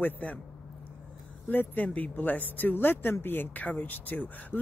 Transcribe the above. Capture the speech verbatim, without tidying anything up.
With them. Let them be blessed too. Let them be encouraged too.